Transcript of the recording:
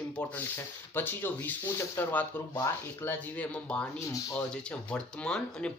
Important છે. પછી જો 20મું ચેપ્ટર વાત કરું, બા એકલા જીવે, એમાં બાની જે છે વર્તમાન અને